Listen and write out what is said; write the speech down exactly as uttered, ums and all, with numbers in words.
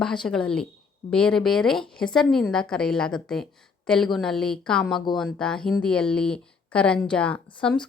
ಭಾಷೆಗಳಲ್ಲಿ ಬೇರೆ ಬೇರೆ ಹೆಸರಿನಿಂದ ಕರೆಯಲಾಗುತ್ತೆ. ತೆಲುಗುನಲ್ಲಿ ಕಾಮಗು ಅಂತ, ಹಿಂದಿಯಲ್ಲಿ ಕರಂಜ, ಸಂಸ್ಕೃತ.